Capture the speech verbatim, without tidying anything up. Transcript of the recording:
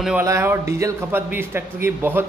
होने वाला है और डीजल खपत भी इस ट्रैक्टर की बहुत।